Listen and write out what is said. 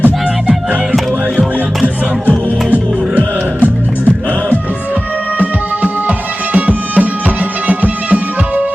Там воюет десантура.